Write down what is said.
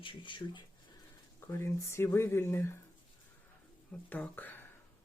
Чуть-чуть корінці вивільнив. Отак.